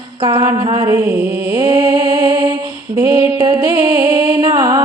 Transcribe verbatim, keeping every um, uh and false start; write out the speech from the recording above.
कान्हा रे भेट देना.